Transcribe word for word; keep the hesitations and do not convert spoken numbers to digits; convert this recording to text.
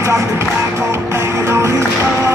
Doctor Black Hole banging on his door.